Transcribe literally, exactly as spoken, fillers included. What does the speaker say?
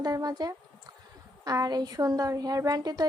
মাঝে। আর এই সুন্দর হেয়ার ব্যান্ডটি তৈরি।